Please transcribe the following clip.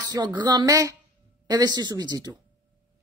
Granmè, envesti sou pitit ou.